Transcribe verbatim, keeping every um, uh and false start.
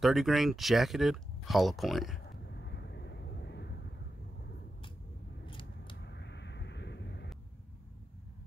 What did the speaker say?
thirty grain jacketed hollow point.